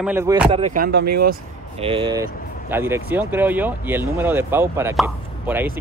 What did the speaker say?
Me les voy a estar dejando, amigos, la dirección, creo yo, y el número de Pau para que por ahí si